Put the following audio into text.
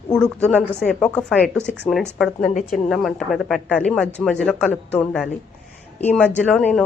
ఉడుకుతున్నంతసేపు ఒక 5 to 6 minutes పడుతుందండి. చిన్న మంట మీద పెట్టాలి, మధ్య మధ్యలో కలుపుతూ ఉండాలి. ఈ మధ్యలో నేను